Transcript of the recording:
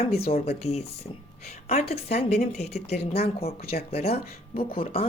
Bir zorba değilsin. Artık sen benim tehditlerimden korkacaklara bu Kur'an.